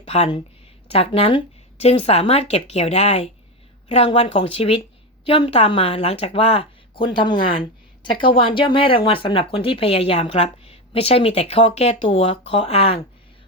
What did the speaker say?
7,000 จากนั้นจึงสามารถเก็บเกี่ยวได้ รางวัลของชีวิตย่อมตามมาหลังจากว่าคุณทำงาน จักรวาลย่อมให้รางวัลสำหรับคนที่พยายามครับ ไม่ใช่มีแต่ข้อแก้ตัวข้ออ้าง